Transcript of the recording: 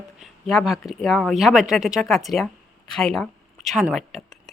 ह्या बटाट्याच्या काचऱ्या खायला छान वाटतात.